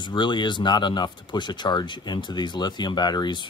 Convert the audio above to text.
Really is not enough to push a charge into these lithium batteries.